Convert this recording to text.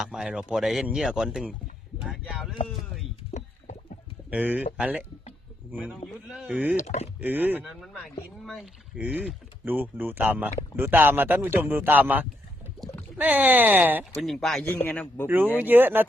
ากมาให้เราพอได้เห็นเหยื่อก่อนถึง ลากยาวเลย เออ อันแหละ ไม่ต้องหยุดเลย เออ เออ มันนั้นมันมากินไหม เออ ดูตามมา ดูตามมา ท่านผู้ชมดูตามมา แน่ คนยิงปลายิงไงนะ รู้เยอะนะ